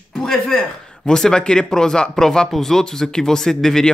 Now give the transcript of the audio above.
Pourrais faire. Você vai querer provar para os outros o que você deveria.